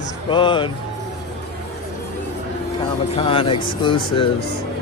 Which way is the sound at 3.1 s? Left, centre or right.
Centre.